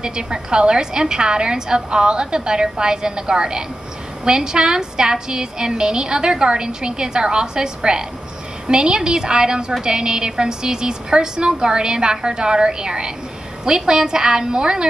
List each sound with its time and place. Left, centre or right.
0.0 s a woman's voice: right